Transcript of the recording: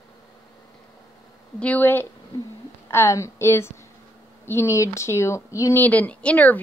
Do it is you need an interview.